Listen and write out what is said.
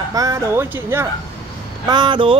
Ba đố anh chị nhá. Ba đố.